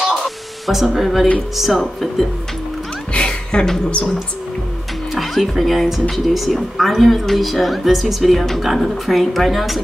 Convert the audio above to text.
What's up, everybody? So, for the I know those ones. I keep forgetting to introduce you. I'm here with Alicia. This week's video, I've got another prank. Right now it's like